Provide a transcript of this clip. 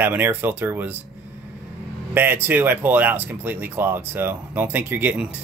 Cabin air filter was bad too. I pull it out, it's completely clogged. So don't think you're getting